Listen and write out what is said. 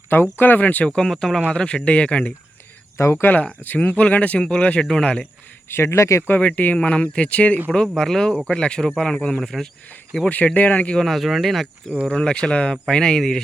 తౌకల friends, ఎక్కువ మొత్తంలో మాత్రం షెడ్ వేయకండి. తౌకల సింపుల్గా అంటే సింపుల్గా షెడ్ ఉండాలి. షెడ్లకు ఎక్కువ పెట్టి మనం తెచ్చేది ఇప్పుడు బర్రెలు 1 లక్ష రూపాయలు అనుకుందాం ఫ్రెండ్స్. ఇప్పుడు షెడ్ వేయడానికి నాకు చూడండి, నాకు 2 లక్షల పైన అయింది.